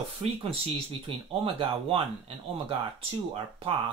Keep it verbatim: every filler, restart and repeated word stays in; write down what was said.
Frequencies between omega one and omega two are passed.